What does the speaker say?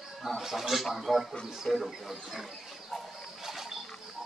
हा, चांगलं पांढरा तर दिसतंय डोक्यावर.